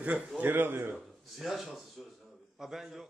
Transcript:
Geri alıyorum. Ziya çalsın söylesin abi. Ha ben yok.